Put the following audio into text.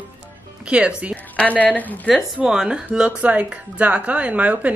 KFC. And then this one looks like darker in my opinion.